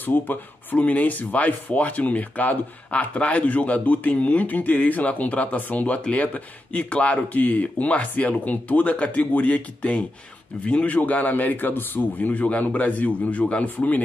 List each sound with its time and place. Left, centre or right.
0.0 s a man's voice: left